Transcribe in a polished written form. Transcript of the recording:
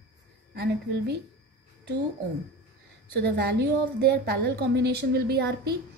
and it will be 2 ohm. So the value of their parallel combination will be RP.